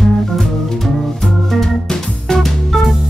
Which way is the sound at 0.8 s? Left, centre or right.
Centre.